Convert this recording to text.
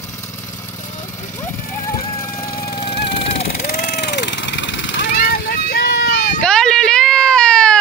Go, Lulu!